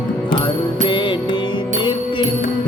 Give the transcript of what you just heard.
அருள் வேண்டி நிற்கின்ற.